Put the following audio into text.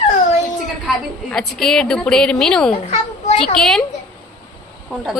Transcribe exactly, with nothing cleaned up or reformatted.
Chicken খাবি? আজকের দুপুরের মেনু চিকেন। কোনটা?